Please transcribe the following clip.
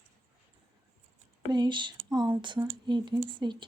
5, 6, 7, 8.